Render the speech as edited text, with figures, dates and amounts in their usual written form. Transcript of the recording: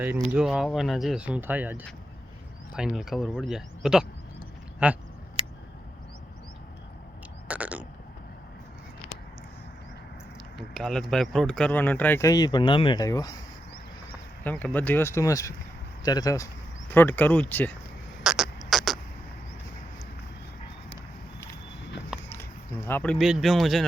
જો આવવાના છે, શું થાય આજે ફાઇનલ ખબર પડી જાય. બતો હા, કાલે તો ભાઈ ફ્રોડ કરવાનો ટ્રાય કરી પણ ના મેળાયો, કેમ કે બધી વસ્તુમાં અત્યારે તો ફ્રોડ કરવું જ છે. આપણી બે જ ભેહું છે ને.